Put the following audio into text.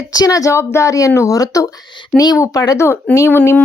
ಹೆಚ್ಚಿನ ಜವಾಬ್ದಾರಿಯನ್ನು ಹೊರತು ನೀವು ಪಡೆದು ನೀವು ನಿಮ್ಮ.